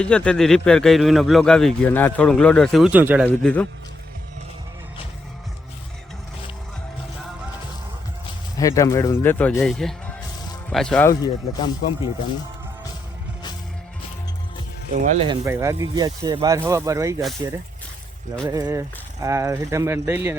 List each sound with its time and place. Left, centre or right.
0.0 s a man's voice: centre
3.2 s a man's voice: centre
8.5 s speech: centre
15.0 s speech: centre
18.4 s speech: centre